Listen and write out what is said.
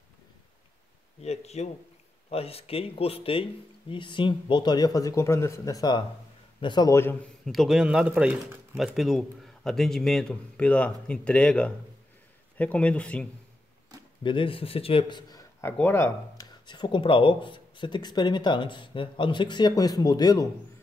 E aqui eu arrisquei, gostei e sim, voltaria a fazer compra nessa loja. Não estou ganhando nada para isso, mas pelo atendimento, pela entrega, recomendo sim. Beleza? Se você tiver agora, se for comprar óculos, você tem que experimentar antes, né? A não ser que você já conheça o modelo.